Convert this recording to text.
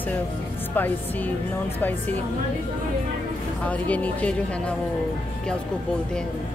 Spicy, non spicy. और ये नीचे जो है ना वो क्या उसको बोलते हैं।